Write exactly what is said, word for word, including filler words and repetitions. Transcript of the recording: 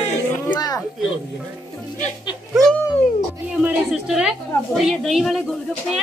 ये हमारे सिस्टर है और ये दही वाले गोलगप्पे हैं।